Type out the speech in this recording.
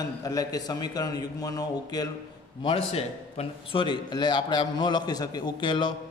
એટલે કે સમીકરણ યુગ્મનો ઉકેલ મળશે, પણ સોરી, એટલે આપણે આમ ન લખી શકીએ ઉકેલો.